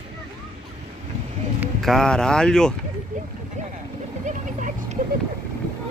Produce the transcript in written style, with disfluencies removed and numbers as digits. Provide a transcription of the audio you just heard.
Caralho.